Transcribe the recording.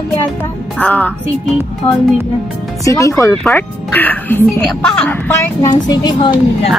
Yata. Ah. City Hall nila. City Hall Park? Park ng City Hall nila.